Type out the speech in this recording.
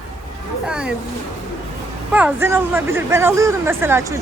Yani bazen alınabilir. Ben alıyordum mesela.